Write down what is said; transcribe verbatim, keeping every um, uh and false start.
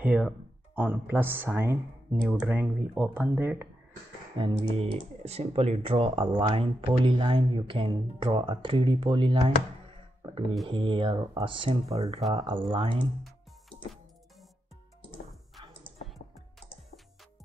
Here on plus sign, new drawing, we open that and we simply draw a line, polyline. You can draw a three D polyline, but we here a simple draw a line.